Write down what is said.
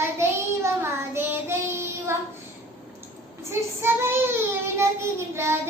தெய்வம் அதே தெய்வம், சிற்சபையில் விளங்குகின்ற.